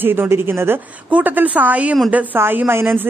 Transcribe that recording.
ചെയ്തുകൊണ്ടിരിക്കുന്നത്. കൂട്ടത്തിൽ സായിയുമുണ്ട്. സായിയും അതിനനുസരിച്ച്.